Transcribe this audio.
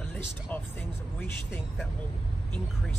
A list of things that we think that will increase.